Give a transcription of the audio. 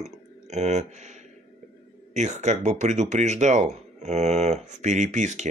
Их как бы предупреждал в переписке.